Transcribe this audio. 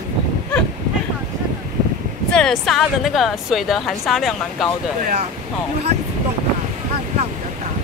这沙的那个水的含沙量蛮高的。对啊，因为它一直动啊，它浪比较大。